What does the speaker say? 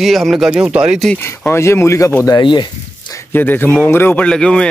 ये हमने गाजरें उतारी थी। हाँ, ये मूली का पौधा है, ये देखें मोंगरे ऊपर लगे हुए।